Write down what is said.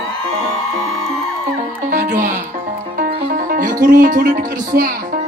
አድዋ የኩሩ ትውልድ ቅርሷ።